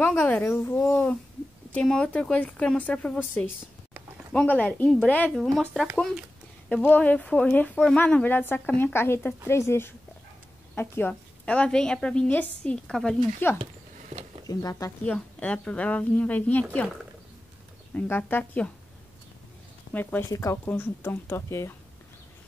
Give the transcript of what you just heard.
Bom, galera, eu vou... Tem uma outra coisa que eu quero mostrar pra vocês. Bom, galera, em breve eu vou mostrar como... Eu vou reformar, na verdade, essa minha carreta 3 eixos. Aqui, ó. Ela vem, é pra vir nesse cavalinho aqui, ó. Deixa eu engatar aqui, ó. Ela vai vir aqui, ó. Vou engatar aqui, ó. Como é que vai ficar o conjuntão top aí, ó.